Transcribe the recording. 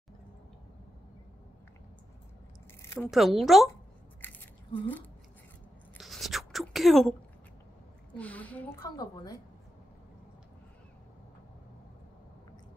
점프야, 울어? 응? 촉촉해요. 오, 너무 행복한가 보네.